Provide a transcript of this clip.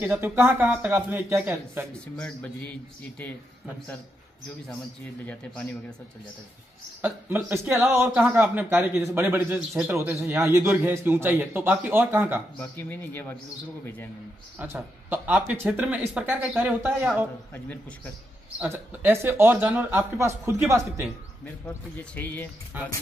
जाते हो, कहाँ कहाँ तक आपने क्या क्या? सीमेंट, बजरी, ईंटें, पत्थर, जो भी सामान चाहिए ले जाते हैं, पानी वगैरह सब चल जाता है। मतलब इसके अलावा और कहाँ कहाँ आपने कार्य किए? जैसे बड़े बड़े क्षेत्र होते हैं, जैसे यहाँ ये दुर्ग है, इसकी ऊंचाई है, तो बाकी और कहाँ कहाँ? बाकी मैं नहीं गया, बाकी दूसरों को भेजा है मैंने। अच्छा, तो आपके क्षेत्र में इस प्रकार का कार्य होता है या और? अजमेर, पुष्कर। अच्छा, तो ऐसे और जानवर आपके पास खुद के पास कितने हैं? मेरे पास तो ये 6 ही है। बाकी।